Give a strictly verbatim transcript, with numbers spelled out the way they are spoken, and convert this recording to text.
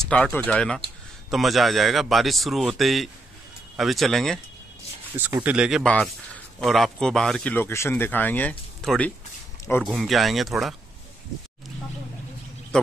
Start हो जाए ना तो मज़ा आ जाएगा। बारिश शुरू होते ही अभी चलेंगे स्कूटी लेके बाहर और आपको बाहर की लोकेशन दिखाएंगे थोड़ी और घूम के आएंगे थोड़ा। तो।